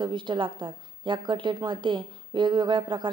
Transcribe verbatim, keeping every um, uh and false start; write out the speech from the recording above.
चविष्ट लागतात. या कटलेटमध्ये वेगवेगळ्या प्रकारच्या.